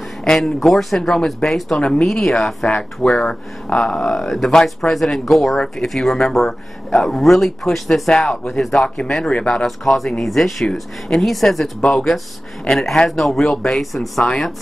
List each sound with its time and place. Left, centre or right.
0.2 s speech: centre
2.0 s speech: centre
9.7 s speech: centre